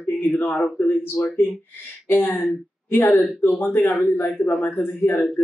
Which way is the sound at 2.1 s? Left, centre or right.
Left.